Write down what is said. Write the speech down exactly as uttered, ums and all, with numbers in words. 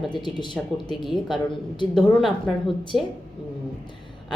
চিকিৎসা করতে গিয়ে, কারণ যে ধরুন আপনার হচ্ছে।